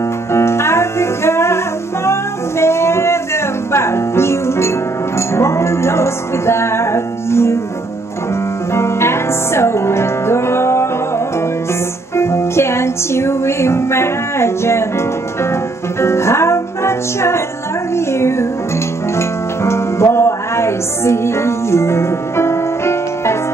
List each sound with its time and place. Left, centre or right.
0.3 s music: left
2.6 s music: left
8.7 s music: left
12.2 s music: left
16.0 s music: left